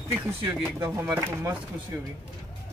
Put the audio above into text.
इतनी खुशी होगी एकदम हमारे को, मस्त खुशी होगी।